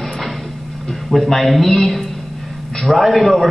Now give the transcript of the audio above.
With my knee driving over.